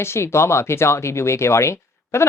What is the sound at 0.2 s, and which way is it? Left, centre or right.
Speech, left.